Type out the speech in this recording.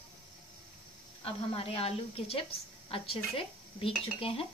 अब हमारे आलू के चिप्स अच्छे से भीग चुके हैं।